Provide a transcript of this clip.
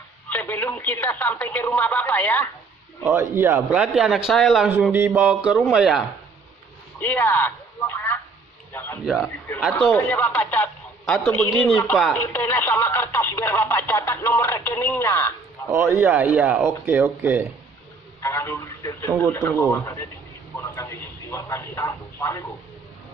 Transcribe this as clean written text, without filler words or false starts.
Sebelum kita sampai ke rumah Bapak ya. Oh iya, berarti anak saya langsung dibawa ke rumah ya? Iya. Ya. Atau Makanya Bapak catat. Atau begini, Pak. Ambil pena sama kertas biar Bapak catat nomor rekeningnya. Oh iya, oke. Tunggu, tunggu.